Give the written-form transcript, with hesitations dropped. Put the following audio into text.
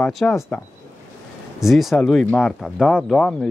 Aceasta. Zisa lui Marta, da, Doamne,